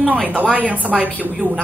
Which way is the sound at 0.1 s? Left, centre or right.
Right.